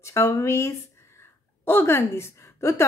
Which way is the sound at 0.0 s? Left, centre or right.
Left.